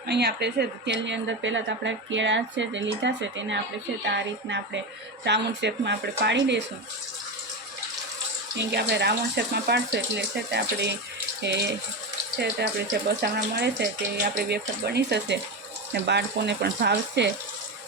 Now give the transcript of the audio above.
અહીંયા આપણે છે તેલની અંદર પહેલાં તો આપણે કેળા છે તે લીધા છે, તેને આપણે છે તો આ રીતના આપણે રાઉન્ડ શેપમાં આપણે પાડી દઈશું. કેમ કે આપણે રાઉન્ડ શેપમાં પાડશું એટલે છે તે આપણે જે બસામણા મળે છે તે આપણે વેફર બની જશે ને બાળકોને પણ ભાવશે.